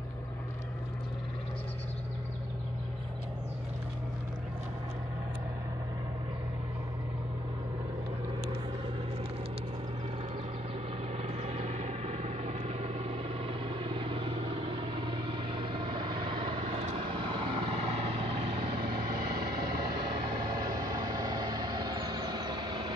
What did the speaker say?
(no speech)